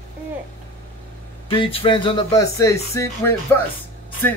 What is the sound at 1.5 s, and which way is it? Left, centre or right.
Speech, centre.